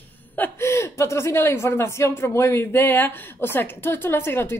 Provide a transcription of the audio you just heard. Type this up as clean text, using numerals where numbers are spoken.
Patrocina la información, promueve ideas, o sea, todo esto lo hace gratuitamente.